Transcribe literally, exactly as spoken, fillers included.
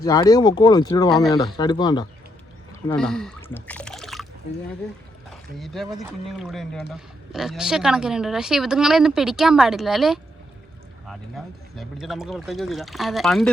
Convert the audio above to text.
ചാടിയങ്ങ് പൊക്കോളും. ഇച്ചിരി കൂടെ വാങ്ങ വേണ്ട, ചാടിപ്പോണ്ട വേണ്ട. ഇതിനകത്ത് നിരവധി കുഞ്ഞുങ്ങൾ ഇവിടെ ഉണ്ട്, കണ്ടോ? ലക്ഷക്കണക്കിനുണ്ട്. പക്ഷെ ഇതുങ്ങളെ ഒന്നും പിടിക്കാൻ പാടില്ല അല്ലേ? പാടില്ല, പിടിച്ചിട്ട് നമുക്ക് പ്രത്യേകിച്ച് ഇല്ല. അതെ. പണ്ട്.